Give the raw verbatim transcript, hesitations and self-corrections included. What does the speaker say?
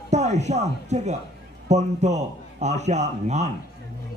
带上这个本多阿下岸。